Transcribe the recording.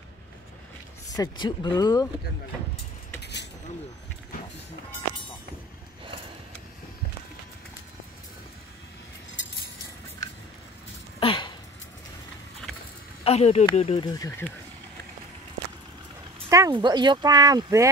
Sejuk, Bro. Aduh, aduh, aduh, aduh, aduh, aduh. Kang, mbok yo klamben.